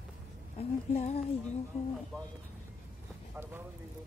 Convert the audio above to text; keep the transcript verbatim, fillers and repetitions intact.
Ang layo.